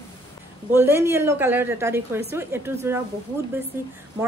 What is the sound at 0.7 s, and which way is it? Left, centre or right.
Speech, centre.